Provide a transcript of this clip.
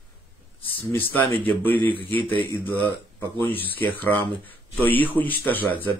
с местами, где были какие-то идолопоклоннические храмы, то их уничтожать.